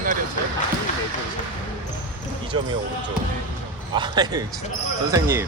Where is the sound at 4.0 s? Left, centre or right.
Centre.